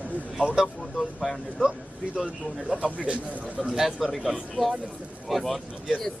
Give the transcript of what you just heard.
Out of 4,500లో 3,200 complete అయింది as per records. Yes.